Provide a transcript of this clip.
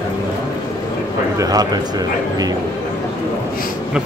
Віддихати це Львів. Ну,